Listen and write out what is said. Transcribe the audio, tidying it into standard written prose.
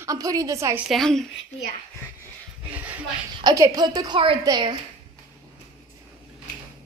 I'm putting this ice down. Yeah. Okay, put the card there.